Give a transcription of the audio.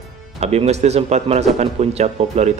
Abiem Ngesti sempat merasakan puncak popularitas.